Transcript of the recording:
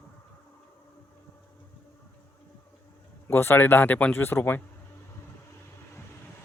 घोसाळे 10 ते 25 रुपये.